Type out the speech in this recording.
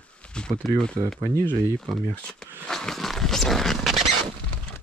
У Патриота пониже и помягче.